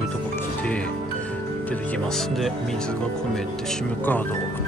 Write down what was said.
いうとこ来て出てきます。で、水が汲めて SIM カード。